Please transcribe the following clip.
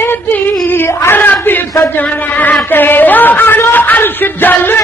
دی عربي سڄڻ کي۔ آڻو عرش جل۔